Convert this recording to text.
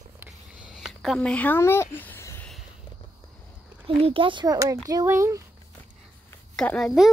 Got my helmet. Can you guess what we're doing? Got my boot.